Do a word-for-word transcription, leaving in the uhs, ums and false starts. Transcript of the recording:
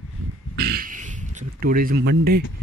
So today is Monday.